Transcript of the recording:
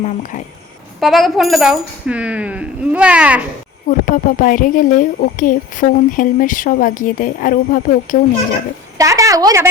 মাম খায়। বাবাকে ফোনটা দাও। বাহ। ওর পাপা বাইরে গেলে ওকে ফোন, হেলমেট সব আগিয়ে দেয়, আর ওভাবে ওকেও নিয়ে যাবে। টাটা, ও যাবে।